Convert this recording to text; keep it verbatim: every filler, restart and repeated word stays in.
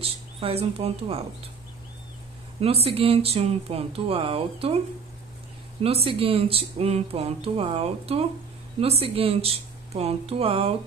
Faz um ponto alto. No seguinte, um ponto alto. No seguinte, um ponto alto. No seguinte, ponto alto.